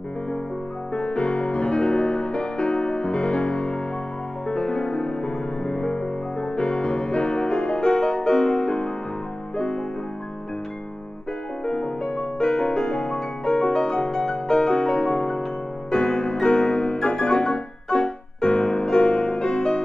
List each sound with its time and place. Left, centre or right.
0.9 s music: centre
11.6 s music: centre